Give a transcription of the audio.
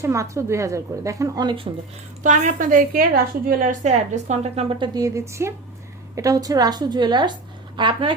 মাত্র 2000 করে। দেখেন অনেক সুন্দর। তো আমি আপনাদেরকে রাসু জুয়েলার্সের অ্যাড্রেস, কন্ট্যাক্ট নাম্বারটা দিয়ে দিচ্ছি। এটা হচ্ছে রাসু জুয়েলার্স। আর আপনারা